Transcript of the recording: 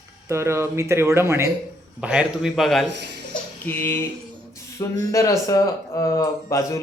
तर मी तर एवढं म्हणेन, बाहेर तुम्ही बघाल की सुंदर असं बाजूला.